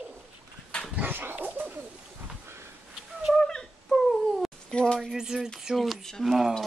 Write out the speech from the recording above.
Why is it so small?